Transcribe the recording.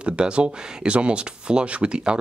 The bezel is almost flush with the outer